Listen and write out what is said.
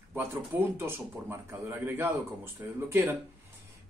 4 puntos o por marcador agregado, como ustedes lo quieran.